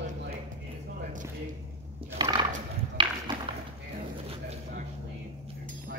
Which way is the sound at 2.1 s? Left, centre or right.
Centre.